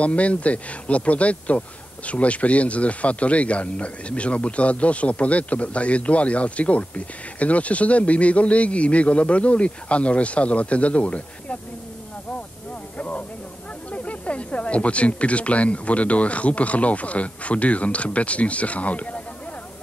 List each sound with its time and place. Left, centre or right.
0.0 s speech: left
12.9 s a sound: left
13.9 s speech: left